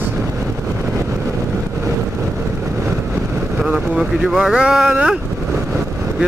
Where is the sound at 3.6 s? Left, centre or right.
Centre.